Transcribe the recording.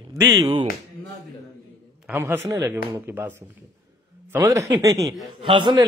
दी वो। हम हंसने लगे उन लोग की बात सुन के, समझ रहे नहीं, हंसने।